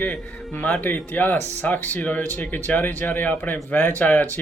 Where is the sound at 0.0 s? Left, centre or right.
Left.